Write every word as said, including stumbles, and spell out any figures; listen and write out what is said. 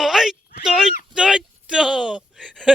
এই তো, এই তো, এই তো।